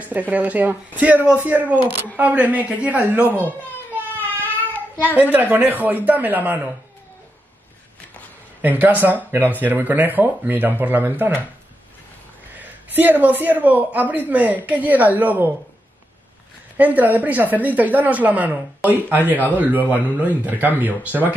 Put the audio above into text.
Creo que se llama. Ciervo, ciervo, ábreme, que llega el lobo. Entra, conejo, y dame la mano. En casa, gran ciervo y conejo miran por la ventana. Ciervo, ciervo, abridme, que llega el lobo. Entra deprisa, cerdito, y danos la mano. Hoy ha llegado el nuevo alumno de intercambio. Se va a